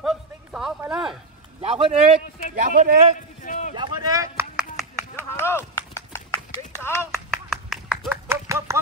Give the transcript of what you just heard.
ฮึบ stick ที่สองไปเลย ยาวขึ้นอีกยาวขึ้นอีก ยาวขึ้นอีก ยกขาลง stick ที่สอง ฮึบฮึบฮึบ